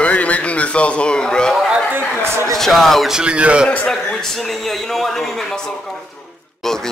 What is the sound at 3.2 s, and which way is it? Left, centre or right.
Speech, centre.